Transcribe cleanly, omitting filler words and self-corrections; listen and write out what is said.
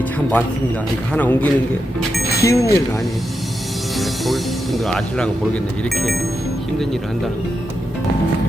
참 많습니다. 이거 하나 옮기는 게 쉬운 일은 아니에요. 네, 고객분들 아실랑가 모르겠네. 이렇게 힘든 일을 한다는 거.